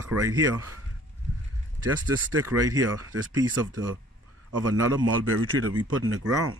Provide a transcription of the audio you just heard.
Right here, just this stick right here, this piece of another mulberry tree that we put in the ground.